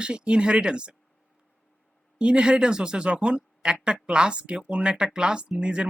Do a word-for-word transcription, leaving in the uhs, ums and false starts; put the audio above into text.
Inheritance. Inheritance হচ্ছে যখন একটা ক্লাসকে অন্য একটা ক্লাস নিজের।